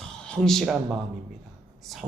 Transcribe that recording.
성실한 마음입니다.